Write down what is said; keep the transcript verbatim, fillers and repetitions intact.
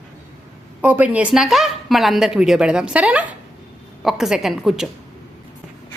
Open చేసినాక మళ్ళీ అందరికి వీడియో పెడదాం, సరేనా? ఒక్క సెకండ్ కూర్చో.